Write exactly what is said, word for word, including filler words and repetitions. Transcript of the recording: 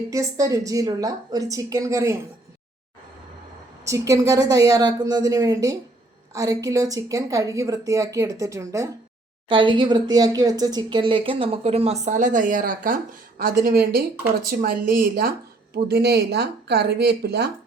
വ്യത്യസ്ത രുചിയിലുള്ള ഒരു ചിക്കൻ കറിയാണ്. ചിക്കൻ കറി തയ്യാറാക്കുന്നതിന് വേണ്ടി അര കിലോ ചിക്കൻ കഴുകി വൃത്തിയാക്കി എടുത്തിട്ടുണ്ട്. കഴുകി വൃത്തിയാക്കി വെച്ച ചിക്കനിലേക്ക് നമുക്കൊരു മസാല തയ്യാറാക്കാം. അതിനുവേണ്ടി കുറച്ച് മല്ലിയില, പുതിനയില, കറിവേപ്പില.